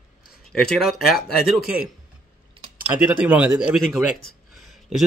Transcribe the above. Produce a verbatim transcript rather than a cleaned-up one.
Let's check it out. I, I did okay. I did nothing wrong. I did everything correct.